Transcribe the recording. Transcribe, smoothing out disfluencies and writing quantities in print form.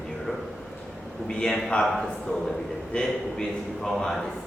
Diyorum. Bu bir yem fabrikası da olabilirdi. Bu bir silikon vadisi.